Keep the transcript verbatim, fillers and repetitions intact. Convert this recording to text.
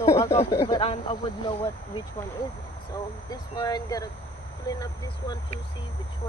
So I got, but I'm, I would know what which one is it. So this one, gotta clean up this one to see which one.